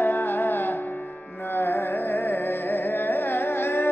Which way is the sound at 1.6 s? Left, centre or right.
Left.